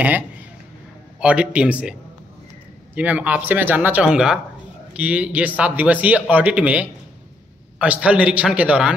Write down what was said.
हैं audit team से। जी ma'am, आपसे मैं जानना चाहूँगा कि ये 7 दिवसीय ऑडिट में स्थल निरीक्षण के दौरान।